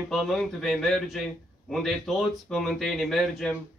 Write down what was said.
Pământ vei merge, unde toți pământenii mergem.